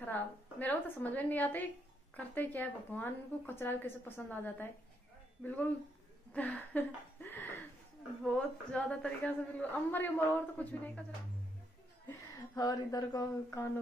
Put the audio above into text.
खराब। मेरे को तो समझ में नहीं आता ये करते क्या है, भगवान को कचरा भी कैसे पसंद आ जाता है। बिल्कुल बहुत ज़्यादा तरीका से, बिल्कुल अमर अमर और तो कुछ भी नहीं कचरा। और इधर को कानों।